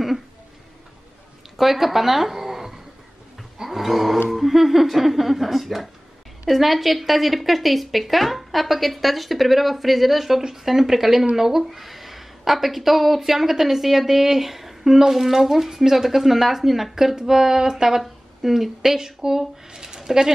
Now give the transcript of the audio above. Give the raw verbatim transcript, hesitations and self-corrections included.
Кой капана? Чакай да сега. Значи ето тази рибка ще изпека, а пък ето тази ще прибера във фризера, защото ще стане прекалено много. А пък и то от сьомгата не се яде много-много. В смисъл такъв на нас ни накъртва, става ни тежко. Така че